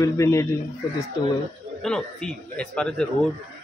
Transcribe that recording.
Will be needed for this to No. See, as far as the road.